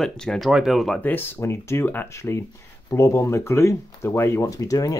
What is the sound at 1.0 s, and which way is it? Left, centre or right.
Speech, left.